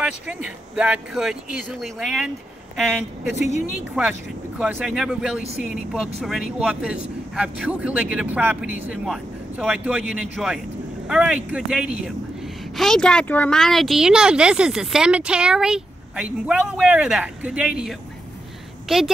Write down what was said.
Question that could easily land, and it's a unique question because I never really see any books or any authors have two colligative properties in one. So I thought you'd enjoy it. All right, good day to you. Hey, Dr. Romano, do you know this is a cemetery? I'm well aware of that. Good day to you. Good